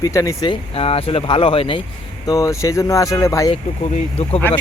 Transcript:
পিটা নিছে, আসলে ভালো হয় নাই। তো সেই জন্য আসলে ভাই একটু খুবই দুঃখ প্রকাশ।